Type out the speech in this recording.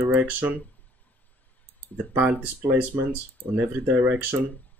Direction, the pile displacements on every direction.